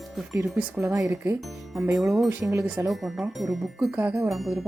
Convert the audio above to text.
50 ருபீஸ்க்குள்ளே தான் இருக்குது. நம்ம எவ்வளவோ விஷயங்களுக்கு செலவு பண்ணுறோம். ஒரு புக்குக்காக ஒரு 50 ரூபாய்.